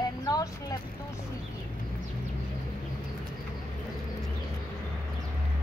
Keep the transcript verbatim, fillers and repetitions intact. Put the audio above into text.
Ενός λεπτού σιγή.